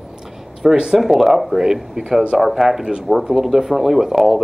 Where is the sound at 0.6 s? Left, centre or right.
Centre.